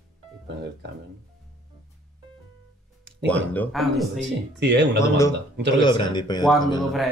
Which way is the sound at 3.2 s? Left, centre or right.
Centre.